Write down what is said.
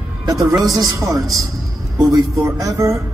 That the Rose's hearts will be forever.